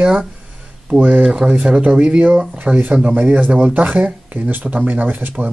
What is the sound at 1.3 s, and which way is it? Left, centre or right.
Speech, centre.